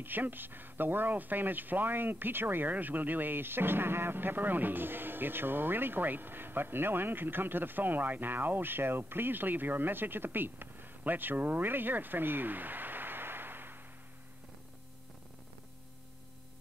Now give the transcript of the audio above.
Chimps, the world-famous Flying Pizzerias will do a 6.5 pepperoni. It's really great, but no one can come to the phone right now, so please leave your message at the beep. Let's really hear it from you.